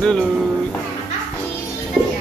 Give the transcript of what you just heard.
Dulu.